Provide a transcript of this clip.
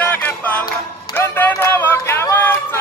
Che balla, niente nuovo che avanza.